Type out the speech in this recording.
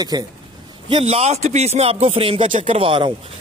देखें, ये last piece मैं आपको फ्रेम का चेक करवा रहा हूं।